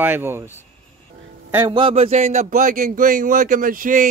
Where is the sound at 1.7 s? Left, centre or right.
Right.